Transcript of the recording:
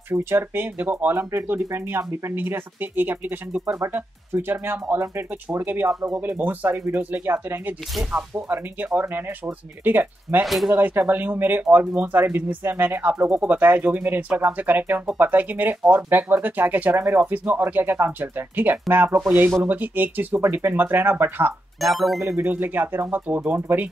Future पे देखो ओलिम्पट्रेड तो डिपेंड नहीं, आप डिपेंड नहीं रह सकते एक एप्लीकेशन के ऊपर, बट फ्यूचर में हम ओलिम्पट्रेड को छोड़ के भी आप लोगों के लिए बहुत सारी वीडियोस लेके आते रहेंगे जिससे आपको अर्निंग के और नए नए सोर्स मिले, ठीक है। मैं एक जगह स्टेबल नहीं हूँ, मेरे और भी बहुत सारे बिजनेस है। मैंने आप लोगों को बताया, जो भी मेरे इंस्टाग्राम से कनेक्ट है उनको पता है कि मेरे और बैक वर्क क्या क्या चल रहा है मेरे ऑफिस में और क्या क्या काम चलता है, ठीक है। मैं आप लोग को यही बोलूंगा कि एक चीज के ऊपर डिपेंड मत रहना, बट हाँ मैं आप लोगों के लिए वीडियोस लेके आते रहूंगा, तो don't worry.